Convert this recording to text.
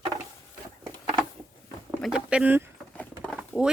มันจะเป็น อุ้ย